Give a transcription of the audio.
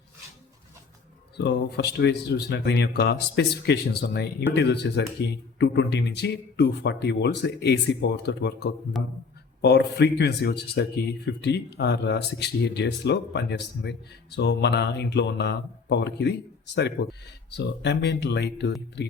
So first వేసి చూసిన దీని యొక్క స్పెసిఫికేషన్స్ ఉన్నాయి. వోల్టేజ్ వచ్చేసరికి 220 నుంచి 240 volts AC power తోటి వర్క్ అవుతుంది. పవర్ ఫ్రీక్వెన్సీ వచ్చేసరికి 50 are 60 హెర్ట్జ్లో పనిచేస్తుంది. సో మన ఇంట్లో ఉన్న పవర్కి ఇది సరిపోతుంది. So ambient light 3.